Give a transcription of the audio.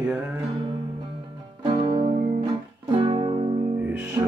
眼，一生。